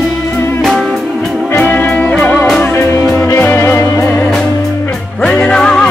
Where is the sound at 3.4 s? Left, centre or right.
Left.